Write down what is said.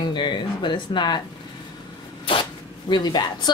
There is, but it's not really bad. So.